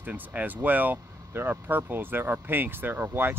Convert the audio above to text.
As well. There are purples, there are pinks, there are white.